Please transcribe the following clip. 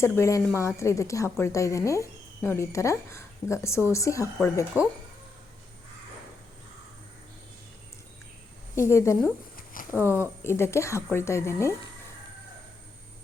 ಬೇಳೆಯನ್ನು ಮಾತ್ರ ಇದಕ್ಕೆ ಹಾಕ್ಕೊಳ್ತಾ ಇದ್ದೇನೆ. ನೋಡಿ, ಈ ಥರ ಸೋಸಿ ಹಾಕ್ಕೊಳ್ಬೇಕು. ಈಗ ಇದನ್ನು ಇದಕ್ಕೆ ಹಾಕ್ಕೊಳ್ತಾ ಇದ್ದೇನೆ.